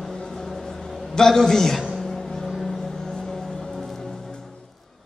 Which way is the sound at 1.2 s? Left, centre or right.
Centre.